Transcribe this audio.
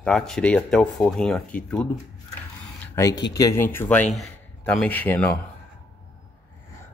Tá? Tirei até o forrinho aqui tudo. Aí o que que a gente vai tá mexendo, ó.